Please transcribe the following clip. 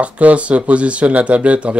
Archos positionne la tablette en